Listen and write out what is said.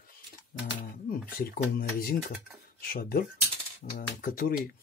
Ну, силиконовая резинка, шабер, который